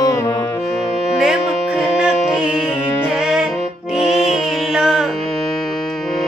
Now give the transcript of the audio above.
निमख न कीजै ढीला।